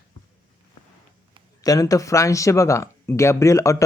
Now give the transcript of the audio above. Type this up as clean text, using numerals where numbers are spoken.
त्यानंतर फ्रान्सचे बघा गॅब्रियल अटल.